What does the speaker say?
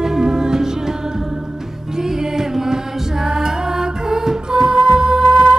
De Iemanjá cantar.